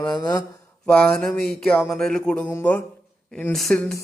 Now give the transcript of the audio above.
വാഹനം ഈ ക്യാമറയിൽ കുടുങ്ങുമ്പോൾ ഇൻസിഡന്റ്.